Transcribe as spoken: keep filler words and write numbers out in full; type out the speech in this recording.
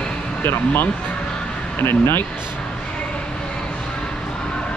Got a monk and a knight.